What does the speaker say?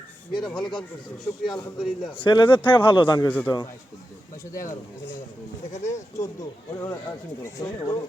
মেয়েরা ভালো দান করছে, শুকরিয়া আলহামদুলিল্লাহ। ছেলেদের থেকে ভালো দান করেছে তো। এখানে 14।